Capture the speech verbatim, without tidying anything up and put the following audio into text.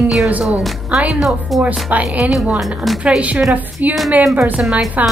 Years old. I am not forced by anyone. I'm pretty sure a few members in my family.